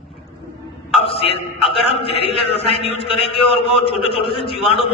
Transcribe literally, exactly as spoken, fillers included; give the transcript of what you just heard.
अब अगर हम जहरीले रसायन यूज करेंगे और वो छोटे छोटे से जीवाणु।